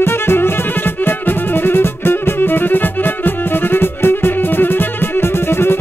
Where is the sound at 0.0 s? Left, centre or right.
Left.